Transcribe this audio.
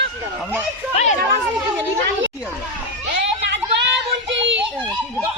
আমরা।